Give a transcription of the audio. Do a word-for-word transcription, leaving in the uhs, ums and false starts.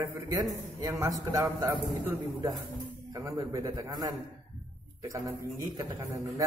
Refrigeran yang masuk ke dalam tabung itu lebih mudah karena berbeda tekanan, tekanan tinggi ke tekanan rendah.